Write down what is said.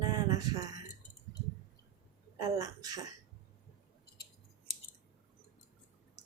หน้านะคะ ด้านหลังค่ะ